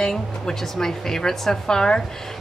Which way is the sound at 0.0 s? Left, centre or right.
Centre.